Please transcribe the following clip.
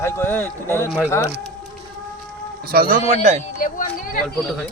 ভাই গরম ভাই গরম। সস দাও তোমারটায়। অল্প একটু খাচ্ছি।